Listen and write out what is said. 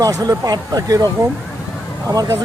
আসলে পাটটা কীরকম। আমার কাছে।